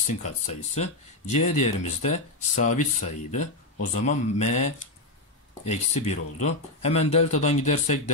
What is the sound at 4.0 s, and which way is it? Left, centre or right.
Speech, centre.